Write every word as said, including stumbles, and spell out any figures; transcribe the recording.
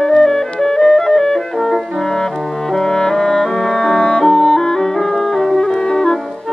(no speech)